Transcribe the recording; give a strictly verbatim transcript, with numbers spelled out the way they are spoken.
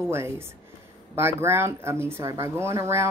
Ways. By ground, I mean, sorry, by going around.